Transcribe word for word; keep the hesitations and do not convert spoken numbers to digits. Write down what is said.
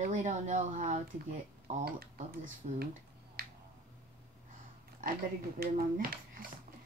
Really don't know how to get all of this food. I better get rid of my mech first.